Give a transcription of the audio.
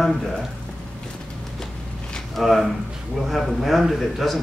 Lambda, we'll have a lambda that doesn't